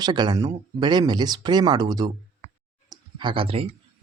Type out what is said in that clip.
ಗಳನ್ನು ಬೆಳೆ ಮೇಲೆ ಸ್ಪ್ರೇ ಮಾಡುವುದು. ಹಾಗಾದರೆ.